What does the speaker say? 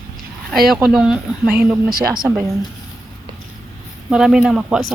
Ayaw ko nung mahinog na siya. Asan ba yun? Marami nang makuha sa